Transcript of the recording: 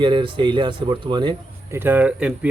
সেলে আছে বর্তমানে। এটার।